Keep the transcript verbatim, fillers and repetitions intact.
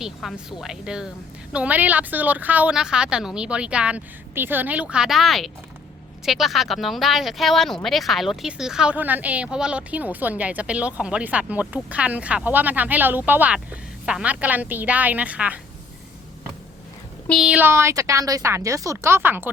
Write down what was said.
ความสวยเดิม หนูไม่ได้รับซื้อรถเข้านะคะ แต่หนูมีบริการตีเทิร์นให้ลูกค้าได้ เช็คราคากับน้องได้แต่แค่ว่าหนูไม่ได้ขายรถที่ซื้อเข้าเท่านั้นเอง เพราะว่ารถที่หนูส่วนใหญ่จะเป็นรถของบริษัทหมดทุกคันค่ะ เพราะว่ามันทำให้เรารู้ประวัติสามารถการันตีได้นะคะ มีรอยจากการโดยสารเยอะสุดก็ฝั่งคน